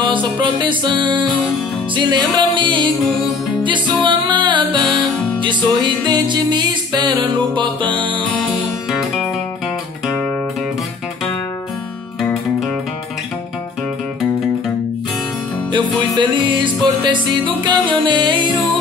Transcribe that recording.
Nossa proteção. Se lembra, amigo, de sua amada, de sorridente me espera no portão. Eu fui feliz por ter sido caminhoneiro.